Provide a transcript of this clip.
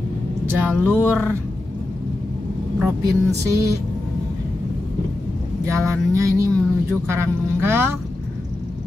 Jalur provinsi, jalannya ini menuju Karangnunggal.